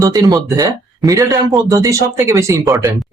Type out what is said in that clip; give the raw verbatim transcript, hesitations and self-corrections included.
পদ্ধতির মধ্যে middle term পদ্ধতি সব থেকে বেশি ইম্পর্টেন্ট।